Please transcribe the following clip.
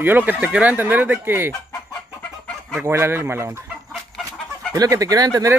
Yo lo que te quiero entender es de que... Recoge la mala onda. Yo lo que te quiero entender es